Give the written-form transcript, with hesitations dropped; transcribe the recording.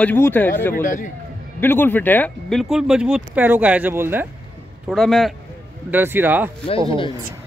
मजबूत है जिसे बोलते हैं, बिल्कुल फिट है, बिल्कुल मजबूत पैरों का है जो बोलते हैं। थोड़ा मैं डर सी रहा।